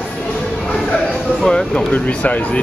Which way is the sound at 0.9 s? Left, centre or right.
Centre.